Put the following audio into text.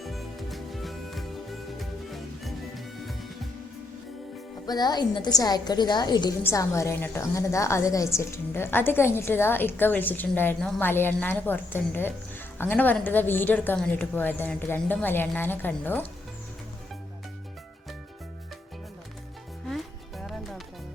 അപ്പോൾ ഇതാ ഇന്നത്തെ ചായക്കടി ഇതാ ഇഡലിയും സാമ്പാറാണ് കേട്ടോ. അങ്ങനെ ഇതാ അത് കഴിച്ചിട്ടുണ്ട്. അത് കഴിഞ്ഞിട്ട് ഇതാ ഇക്ക വിളിച്ചിട്ടുണ്ടായിരുന്നു, മലയണ്ണാന് പുറത്തുണ്ട് അങ്ങനെ പറഞ്ഞിട്ട് ഇതാ വീഡിയോ എടുക്കാൻ വേണ്ടിയിട്ട് പോയതാണ് കേട്ടോ. രണ്ട് മലയണ്ണാനെ കണ്ടു. വേറെ.